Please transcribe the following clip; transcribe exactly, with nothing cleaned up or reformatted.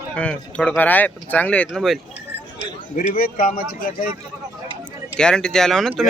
हम्म, थोडंफार आहे, पण चांगले आहेत ना बैल? गरीब आहेत, कामाची काय काही. गॅरंटी द्यायला ना तुम्ही.